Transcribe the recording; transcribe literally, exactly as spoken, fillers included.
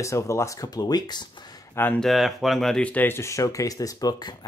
Over the last couple of weeks, and uh, what I'm going to do today is just showcase this book.